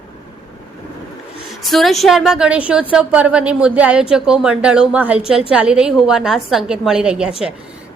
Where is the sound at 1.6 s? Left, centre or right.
Centre.